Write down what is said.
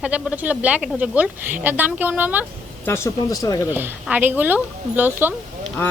যাবে। ওটা ছিল ব্ল্যাক, এটা হচ্ছে গোল্ড। এটার দাম কেমন মামা? 450 টাকা রাখা যাবে। আর এগুলো ব্লসম?